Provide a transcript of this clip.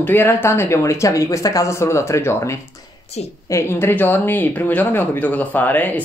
In realtà noi abbiamo le chiavi di questa casa solo da 3 giorni. Sì. E in 3 giorni, il primo giorno abbiamo capito cosa fare, il